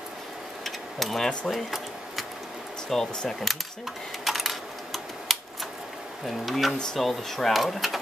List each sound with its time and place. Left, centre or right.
0.7 s a sound: centre
2.9 s speech: centre
4.2 s coin: centre
6.2 s speech: centre